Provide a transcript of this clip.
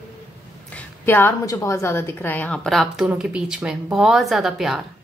प्यार मुझे बहुत ज्यादा दिख रहा है यहाँ पर आप दोनों के बीच में, बहुत ज्यादा प्यार।